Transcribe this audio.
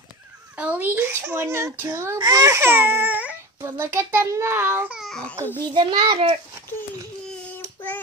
Early each morning, two little boys chattered. But look at them now. What could be the matter?